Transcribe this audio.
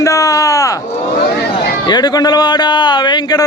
Edukondalavada Venkata.